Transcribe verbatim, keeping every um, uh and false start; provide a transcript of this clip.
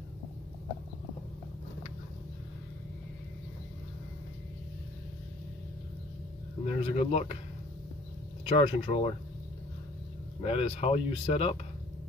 And there's a good look. The charge controller. And that is how you set up.